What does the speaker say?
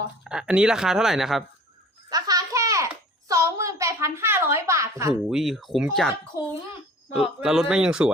อ่ะอันนี้ราคาเท่าไหร่นะครับ ราคาแค่ 28,500 บาทค่ะ โอ้โหคุ้มจัด โคตรคุ้มบอกเลย แล้วรถแม่งยังสวย